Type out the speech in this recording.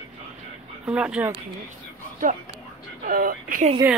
I'm not joking. It's stuck. I can't get